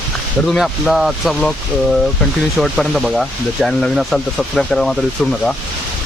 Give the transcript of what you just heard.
तर तुम्ही आपला आजचा ब्लॉग कंटिन्यू शेवटपर्यंत बघा. जर चॅनल नवीन असाल तर सबस्क्राईब करायला मात्र विसरू नका.